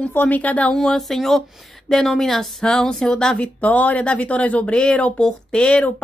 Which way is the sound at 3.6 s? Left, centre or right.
Left.